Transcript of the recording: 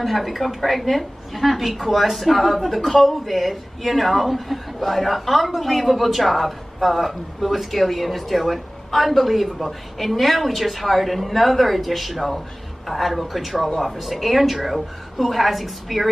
Have become pregnant because of the COVID, you know. But unbelievable job Louis Gillian is doing. Unbelievable. And now we just hired another additional animal control officer, Andrew, who has experience.